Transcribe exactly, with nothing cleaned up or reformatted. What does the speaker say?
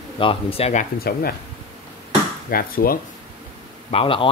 Rồi mình sẽ gạt chân chống này, gạt xuống, báo là on.